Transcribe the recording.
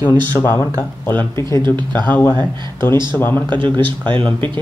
1952 का ओलंपिक है जो कि कहाँ हुआ है? तो 1952 का जो ग्रीष्मकालीन ओलंपिक है।